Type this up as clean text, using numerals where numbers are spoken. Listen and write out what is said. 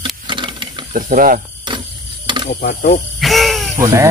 Terserah. Mau batuk. Boleh.